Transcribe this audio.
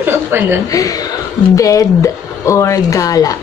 Ano? Bed or gala?